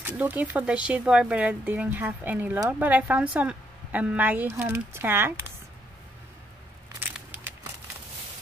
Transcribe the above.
Looking for the chipboard, but I didn't have any luck. But I found some MaggieHome tags.